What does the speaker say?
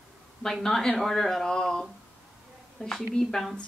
Like, not in order at all. Like, she be bouncing.